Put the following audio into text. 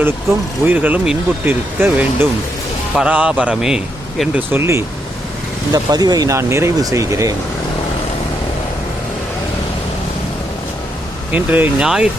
உயிர்களும் இன்புற்றிருக்க வேண்டும் பராபரமே என்று சொல்லி இந்த பதிவை நான் நிறைவு செய்கிறேன். இன்று ஞாயிற்று.